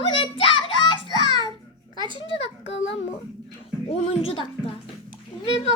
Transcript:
Etti arkadaşlar. Kaçıncı dakika lan bu? 10. dakika. Ve